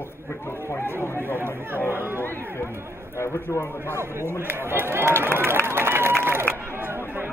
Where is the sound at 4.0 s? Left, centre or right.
Right.